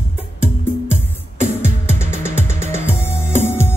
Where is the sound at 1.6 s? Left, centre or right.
Centre.